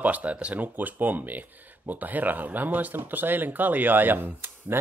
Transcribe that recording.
Että se nukkuisi pommiin. Mutta herrahan on vähän maistanut tuossa eilen kaljaa ja näin.